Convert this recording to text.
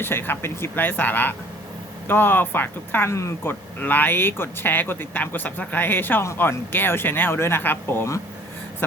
ฉยๆครับ เป็นคลิปไร้สาระ ก็ฝากทุกท่านกดไลค์ กดแชร์ กดติดตาม กด Subscribe ให้ช่องอ่อนแก้ว Channel ด้วยนะครับผม